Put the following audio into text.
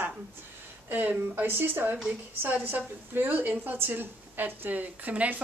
Sammen. Og i sidste øjeblik, så er det så blevet ændret til, at kriminalforsorgen.